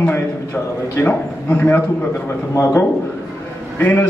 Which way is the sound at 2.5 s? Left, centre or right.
Left.